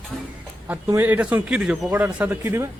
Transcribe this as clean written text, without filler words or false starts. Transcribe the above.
আর তুমি এটার সঙ্গে কী দিছো? পকোড়ার সাথে কী দিবে?